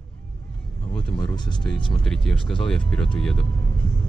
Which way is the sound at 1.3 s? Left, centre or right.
Centre.